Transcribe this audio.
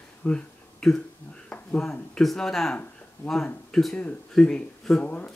1, 2, 1. Slow down. 1, 2, 3, 4.